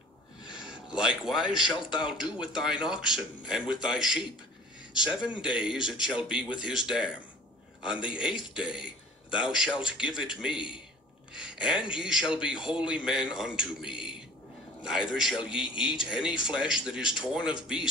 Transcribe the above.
Likewise shalt thou do with thine oxen, and with thy sheep. 7 days it shall be with his dam. On the eighth day thou shalt give it me. And ye shall be holy men unto me. Neither shall ye eat any flesh that is torn of beasts.